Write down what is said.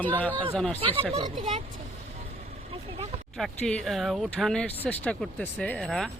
আমরা জানার চেষ্টা করব। ট্রাকটি ওঠানোর চেষ্টা করতেছে এরা।